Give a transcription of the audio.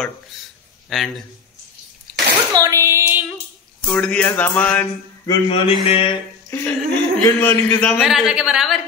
And good morning. तोड़ दिया सामान। गुड मॉर्निंग ने, गुड मॉर्निंग ने सामान। मैं राजा के बराबर।